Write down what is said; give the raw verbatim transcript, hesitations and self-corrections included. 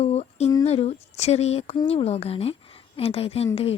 ഇന്നൊരു ചെറിയ കുഞ്ഞു വ്ളോഗാണ്. അതായത് എന്റെ വീട്ടിൽ.